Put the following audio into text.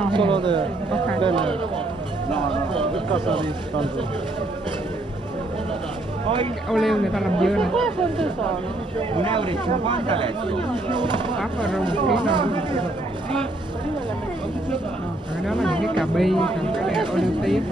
Solo de Ok. Bene. Casa di stanza. Cái ô liu người ta làm dưa nè. 1,50 euro letto. 8 euro một ký rồi. Còn cái đó là những cái cà bi, còn cái này là ô liu tím.